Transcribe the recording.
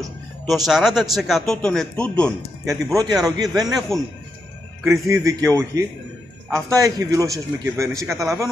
Το 40% των αιτούντων για την πρώτη αρωγή δεν έχουν κριθεί δικαιούχοι. Αυτά έχει δηλώσει, ας πούμε, η κυβέρνηση. Καταλαβαίνουμε.